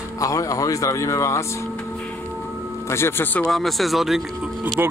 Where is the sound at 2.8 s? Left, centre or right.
Left.